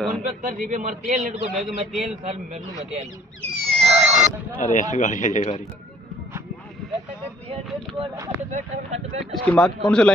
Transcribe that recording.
Phone पे कर रही मारे तेल नेट को मैं तेल सर मेरे मैं तेल। अरे गाड़ी आ जाए बारी। इसकी माँ कौन से लाइन?